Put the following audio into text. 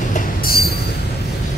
(no speech)